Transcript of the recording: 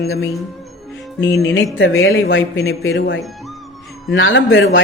தங்கமே, நீ நினைத்த வேலை வாய்ப்பினை பெறுவாய், நலம் பெறுவாய்.